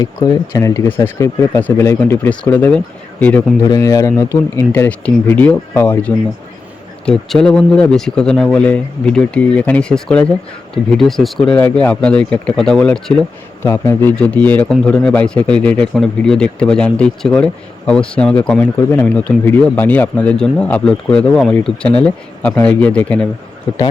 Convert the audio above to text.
করে চ্যানেলটিকে সাবস্ক্রাইব করে পাশে বেল আইকনটি প্রেস করে দেবেন এইরকম ধরনের আরও নতুন ইন্টারেস্টিং ভিডিও পাওয়ার জন্য। তো চলো বন্ধুরা, বেশি কথা না বলে ভিডিওটি এখানেই শেষ করা যায়। তো ভিডিও শেষ করার আগে আপনাদেরকে একটা কথা বলার ছিল। তো আপনাদের যদি এরকম ধরনের বাইসাইকেল রিলেটেড কোনো ভিডিও দেখতে বা জানতে ইচ্ছে করে, অবশ্যই আমাকে কমেন্ট করবেন, আমি নতুন ভিডিও বানিয়ে আপনাদের জন্য আপলোড করে দেবো আমার ইউটিউব চ্যানেলে, আপনারা গিয়ে দেখে নেবেন। তো।